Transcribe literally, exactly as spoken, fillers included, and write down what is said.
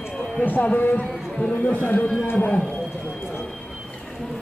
Que saber, pero no saber nada.